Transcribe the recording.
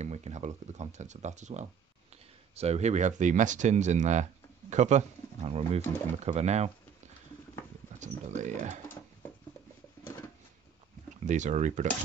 And we can have a look at the contents of that as well. So here we have the mess tins in their cover. I'll remove them from the cover now. That's under the. These are a reproduction.